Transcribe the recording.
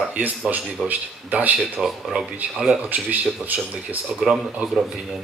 Jest możliwość, da się to robić, ale oczywiście potrzebnych jest ogromny ogrom pieniędzy.